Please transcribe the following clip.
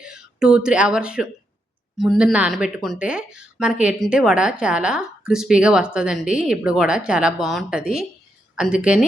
2-3 hours ముందు నానబెట్టుకుంటే మనకి ఏంటంటే వడ చాలా క్రిస్పీగా వస్తుందండి. ఇప్పుడు కూడా చాలా బాగుంటుంది. అందుకని.